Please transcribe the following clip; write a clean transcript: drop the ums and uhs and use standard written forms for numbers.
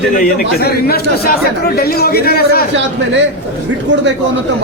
ಏನಕ್ಕೆ? ಇನ್ನಷ್ಟು ಶಾಸಕರು ಡೆಲ್ಲಿಗೆ ಹೋಗಿದ್ದಾರೆ. ವರ್ಷ ಆದ್ಮೇಲೆ ಬಿಟ್ಕೊಡ್ಬೇಕು ಅನ್ನೋ.